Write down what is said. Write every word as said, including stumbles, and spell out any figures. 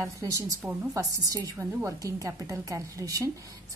Calculations போடணும். First stage வந்து working capital calculation.